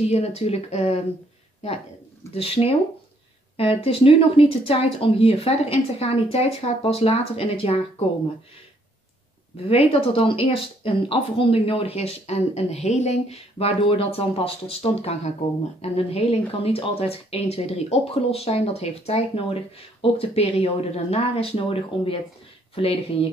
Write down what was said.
Zie je natuurlijk ja, de sneeuw. Het is nu nog niet de tijd om hier verder in te gaan. Die tijd gaat pas later in het jaar komen. We weten dat er dan eerst een afronding nodig is en een heling, waardoor dat dan pas tot stand kan gaan komen. En een heling kan niet altijd 1, 2, 3 opgelost zijn. Dat heeft tijd nodig. Ook de periode daarna is nodig om weer volledig in je